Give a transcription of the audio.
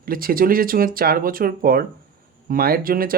তাহলে 46-এর সঙ্গে 4 বছর পর মায়ের জন্য।